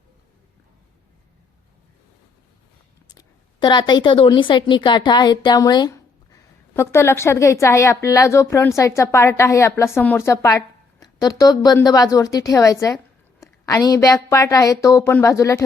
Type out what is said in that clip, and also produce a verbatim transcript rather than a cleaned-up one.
तर आता इथं दोन्ही साईडनी काठा आहेत, त्यामुळे फक्त लक्षात घ्यायचं आहे आपल्याला जो फ्रंट साईडचा पार्ट आहे, आपला समोरचा पार्ट, तर तो बंद बाजूवरती ठेवायचा आहे आणि बॅक पार्ट आहे तो ओपन बाजूला ठेवायचा.